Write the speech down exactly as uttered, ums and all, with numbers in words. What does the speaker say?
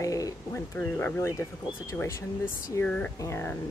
I went through a really difficult situation this year, and